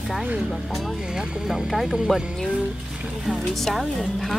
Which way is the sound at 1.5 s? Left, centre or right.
Centre.